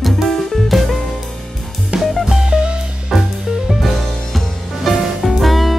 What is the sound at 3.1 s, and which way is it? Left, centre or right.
Music, centre.